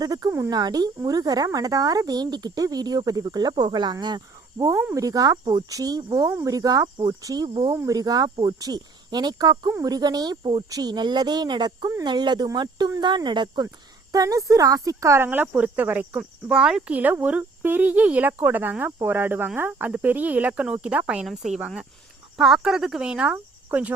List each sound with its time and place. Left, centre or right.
0.0 s a woman's voice: right
0.5 s a woman's voice: right
4.9 s a woman's voice: right
7.8 s a woman's voice: right
10.7 s speech: right
14.1 s a woman's voice: right
15.3 s speech: right
16.5 s speech: centre